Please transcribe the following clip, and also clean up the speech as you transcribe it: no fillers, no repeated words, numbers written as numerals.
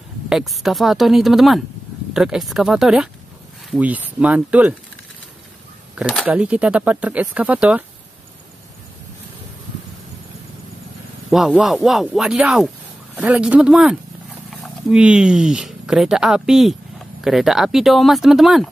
Ekskavator nih teman-teman. Truk ekskavator ya. Wih, mantul. Keren sekali kita dapat truk ekskavator. Wow, wow, wow, wadidaw. Ada lagi teman-teman. Wih, kereta api. Kereta api Thomas teman-teman.